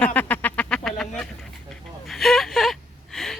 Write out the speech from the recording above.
ไปละเงิน